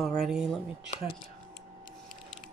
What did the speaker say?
Already, let me check.